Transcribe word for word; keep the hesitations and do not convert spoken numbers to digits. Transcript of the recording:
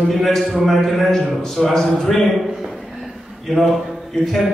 Be next to Michelangelo. So as a dream, you know, you can.